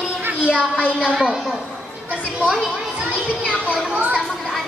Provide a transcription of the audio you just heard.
Iya kay Lamo. Kasi po, sinipin niya ako na masamang daan.